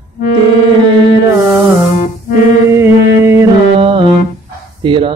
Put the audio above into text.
तेरा तेरा तेरा।